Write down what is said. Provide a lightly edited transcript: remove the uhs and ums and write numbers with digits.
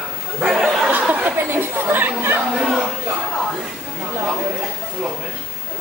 เป็นอย่างนี้ สลบไหม?